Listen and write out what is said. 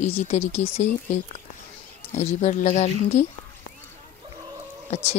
Easy तरीके से एक रिबर लगा लूँगी अच्छे।